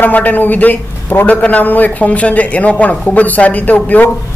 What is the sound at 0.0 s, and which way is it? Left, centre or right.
A man's voice, left.